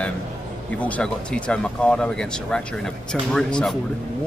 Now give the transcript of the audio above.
You've also got Tito Mercado against Sriracha in a